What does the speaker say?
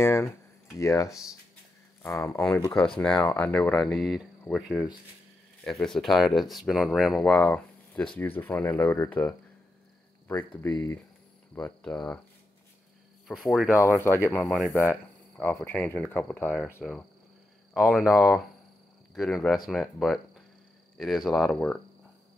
Yes, only because now I know what I need, which is if it's a tire that's been on the rim a while, just use the front end loader to break the bead. But for $40, I get my money back off of changing a couple tires. So all in all, good investment, but it is a lot of work.